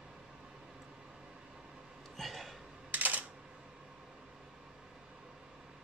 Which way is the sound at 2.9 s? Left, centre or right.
Right.